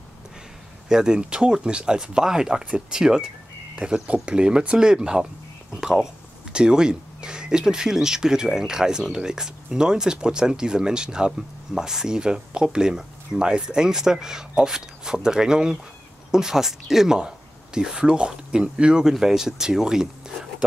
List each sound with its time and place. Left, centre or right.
0.8 s speech: centre
19.0 s speech: centre